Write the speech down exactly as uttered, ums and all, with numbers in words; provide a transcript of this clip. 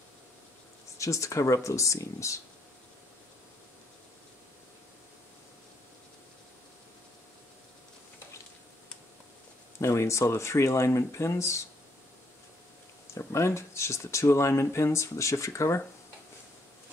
It's just to cover up those seams. Now we install the three alignment pins. Never mind, it's just the two alignment pins for the shifter cover.